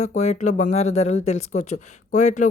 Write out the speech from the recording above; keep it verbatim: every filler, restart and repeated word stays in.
కువైట్లో బంగారు ధరలు తెలుసుకోవచ్చు. కువైట్లో.